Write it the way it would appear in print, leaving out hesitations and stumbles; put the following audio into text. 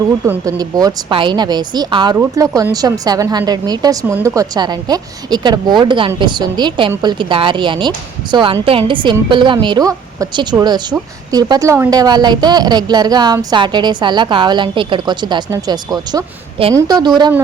Route ఉంటుంది boards పైన వేసి. ఆ రూట్లో కొంచెం 700 మీటర్స్ ముందుకు వచ్చారంటే ఇక్కడ బోర్డు కనిపిస్తుంది టెంపుల్కి దారి అని. సో అంతే అండి, సింపుల్గా మీరు వచ్చి చూడవచ్చు. తిరుపతిలో ఉండే వాళ్ళైతే రెగ్యులర్గా సాటర్డేస్ అలా కావాలంటే ఇక్కడికి వచ్చి దర్శనం చేసుకోవచ్చు. ఎంతో దూరం.